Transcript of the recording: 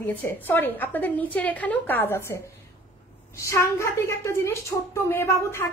দিয়েছে, সরি আপনাদের নিচের এখানেও কাজ আছে। সাংঘাতিক একটা জিনিস, ছোট্ট মেয়ে বাবু।